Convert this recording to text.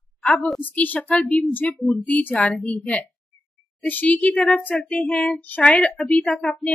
अब उसकी शक्ल भी मुझे भूलती जा रही है। तशरीह की तरफ चलते हैं। शायर अभी तक अपने